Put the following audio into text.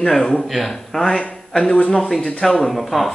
No, right? And there was nothing to tell them apart